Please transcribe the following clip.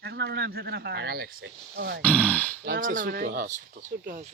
এখন আলু নামছে না ভাই? লাগছে। ও ভাই। লাগছে ছোট, হ্যাঁ, ছোট। ছোট আছে।